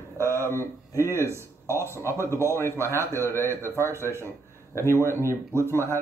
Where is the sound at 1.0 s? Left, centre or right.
Right.